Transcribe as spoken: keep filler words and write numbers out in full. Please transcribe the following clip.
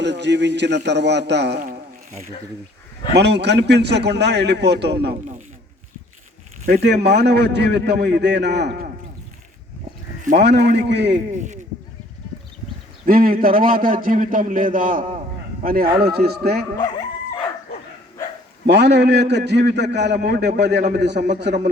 జీవించిన తర్వాత మనం కనిపించకుండా వెళ్ళిపోతున్నాం. అయితే మానవ జీవితము ఇదేనా? మానవునికి దీని తర్వాత జీవితం లేదా అని ఆలోచిస్తే, మానవుని యొక్క జీవిత కాలము డెబ్బై ఎనిమిది సంవత్సరములు.